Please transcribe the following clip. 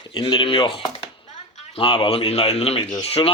İndirim yok. Ne yapalım, illa indirim edeceğiz. Şuna.